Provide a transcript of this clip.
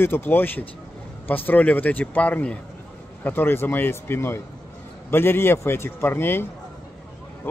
Эту площадь построили вот эти парни, которые за моей спиной. Барельефы этих парней.